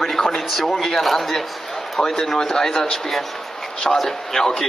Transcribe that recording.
Über die Kondition gegen Andi heute nur Dreisatz spielen. Schade. Ja, okay.